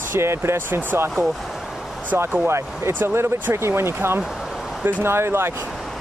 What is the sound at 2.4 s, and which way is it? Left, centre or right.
Speech, right.